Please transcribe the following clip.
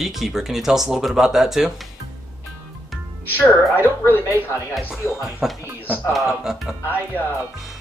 Beekeeper. Can you tell us a little bit about that too? Sure. I don't really make honey. I steal honey from bees. I